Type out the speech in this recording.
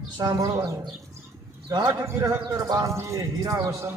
સાંભળવાની. ગાંઠ ગિરહ કર બાંધીએ હીરા વસન.